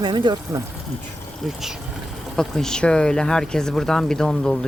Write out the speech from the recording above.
Mi 4 mü? 3. 3. Bakın şöyle herkes buradan bidon dolduruyor.